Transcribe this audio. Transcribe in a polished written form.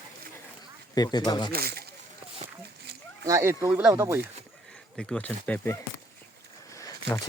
পেঁপে বাগান। দেখতে পাচ্ছেন পেঁপে গাছে।